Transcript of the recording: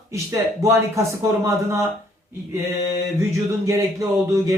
İşte bu hani kası koruma adına vücudun gerekli olduğu,